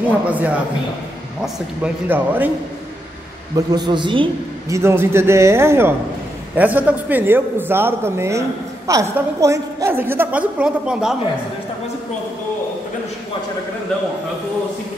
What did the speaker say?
Rapaziada. Nossa, que banquinho da hora, hein? Banquinho gostosinho. Guidãozinho TDR, ó. Essa já tá com os pneus, com os aros também. Ah, essa tá com corrente. Essa aqui já tá quase pronta pra andar, mano. Essa já tá quase pronta. Tá vendo o chicote era grandão, ó. Eu tô